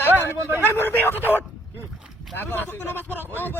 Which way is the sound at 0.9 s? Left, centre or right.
Left.